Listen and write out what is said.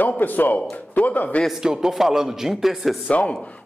Então, pessoal, toda vez que eu estou falando de interseção,